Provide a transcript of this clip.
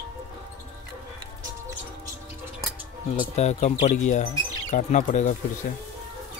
लगता है कम पड़ गया है, काटना पड़ेगा फिर से।